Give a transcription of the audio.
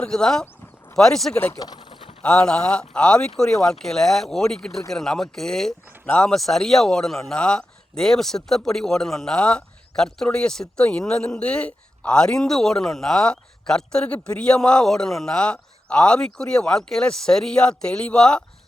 தான் பரிசு கிடைக்கும். ஆனால் ஆவிக்குரிய வாழ்க்கையில் ஓடிக்கிட்டு இருக்கிற நமக்கு நாம் சரியாக ஓடணும்னா, தேவ சித்தப்படி ஓடணும்னா, கர்த்தருடைய சித்தம் இன்னதென்று அறிந்து ஓடணும்னா, கர்த்தருக்கு பிரியமாக ஓடணும்னா, ஆவிக்குரிய வாழ்க்கையில் சரியாக தெளிவாக.